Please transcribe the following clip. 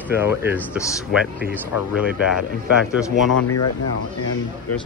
Though is the sweat bees are really bad. In fact, there's one on me right now, and there's